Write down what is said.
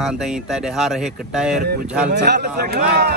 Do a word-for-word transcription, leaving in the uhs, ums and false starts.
दई तेरे हर एक टायर को झल सकदा। मैं।